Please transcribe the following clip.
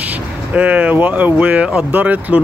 وقدرت له.